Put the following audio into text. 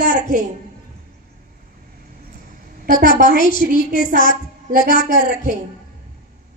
रखें तथा बाहें शरीर के साथ लगाकर रखें।